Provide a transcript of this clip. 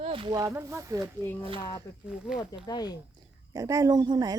อบัวมันมาเกิดเองอะล่ะไปปลูกโลดอยากได้ อยากได้ลงทางไหน